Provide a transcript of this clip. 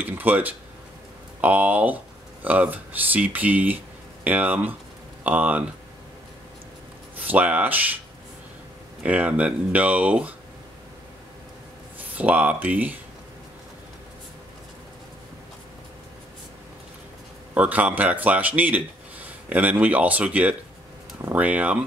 We can put all of CP/M on flash, and then no floppy or CompactFlash needed. And then we also get RAM.